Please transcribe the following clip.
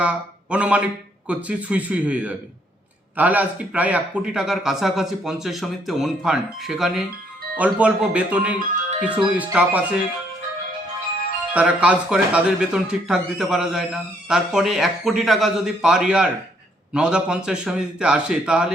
অনুমানিক করছি ছুঁই ছুঁই হয়ে যাবে। তাহলে আজকে প্রায় 1 কোটি টাকার কাছাকাছি পঞ্চায়েত সমিতিতে ওন ফান্ড, সেখানে অল্প অল্প বেতনে কিছু স্টাফ আছে, তারা কাজ করে, তাদের বেতন ঠিকঠাক দিতে পারা যায় না। তারপরে 1 কোটি টাকা যদি পার ইয়ার নওদা পঞ্চায়েত সমিতিতে আসে, তাহলে।